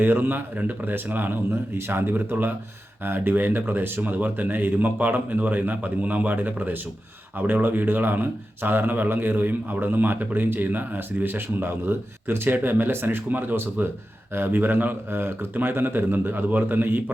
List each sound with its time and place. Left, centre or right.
0.0 s speech: right